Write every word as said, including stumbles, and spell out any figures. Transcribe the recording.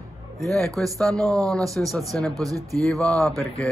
Yeah, quest'anno ho una sensazione positiva perché